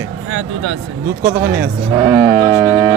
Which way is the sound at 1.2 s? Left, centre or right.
Centre.